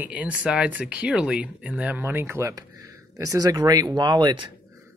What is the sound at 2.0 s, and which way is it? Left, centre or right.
Speech, right.